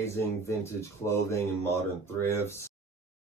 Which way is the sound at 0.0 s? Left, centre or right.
Centre.